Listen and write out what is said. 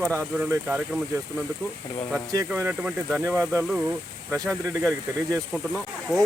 వారి ఆధ్వర్యంలో ఈ కార్యక్రమం చేస్తున్నందుకు ప్రత్యేకమైనటువంటి ధన్యవాదాలు ప్రశాంత్ రెడ్డి గారికి తెలియజేసుకుంటున్నాం.